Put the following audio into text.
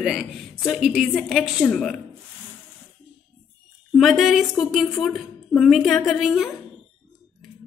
रहे हैं। So it is action word. Mother is cooking food, mummy क्या कर रही हैं?